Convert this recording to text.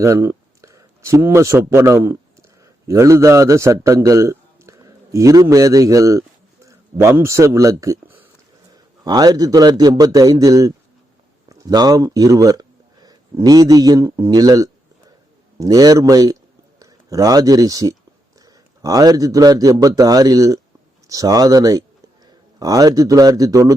சிம்ம சொப்பனம், எழுதாத சட்டங்கள், இரு மேதைகள், வம்ச விளக்கு. 1985இல் நாம் இருவர், நீதியின் நிழல், நேர்மை, ராஜரிஷி. 1986இல் சாதனை. 1990.